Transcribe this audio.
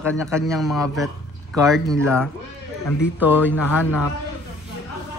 Kanya-kanyang mga vet card nila. Andito, hinahanap.